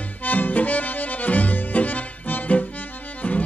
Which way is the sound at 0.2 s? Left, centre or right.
Left.